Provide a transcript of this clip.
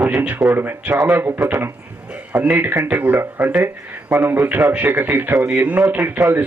పూజించుకోవడమే చాలా గొప్పతనం అన్నిటికంటే కూడా. అంటే మనం రుద్రాభిషేక తీర్థం అని ఎన్నో తీర్థాలు.